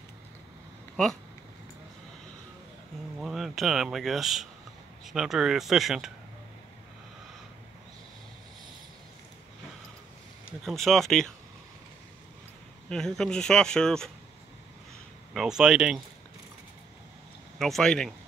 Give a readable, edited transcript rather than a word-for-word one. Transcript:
Huh? One at a time, I guess. It's not very efficient. Here comes Softy. And here comes the soft serve. No fighting. No fighting.